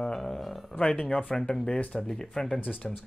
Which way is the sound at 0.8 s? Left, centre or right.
Left.